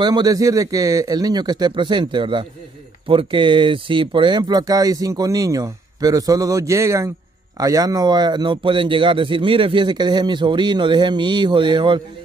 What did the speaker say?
Podemos decir de que el niño que esté presente, ¿verdad? Sí. Porque si, por ejemplo, acá hay 5 niños, pero solo 2 llegan, allá no pueden llegar a decir, mire, fíjese que dejé a mi sobrino, dejé a mi hijo, dejé...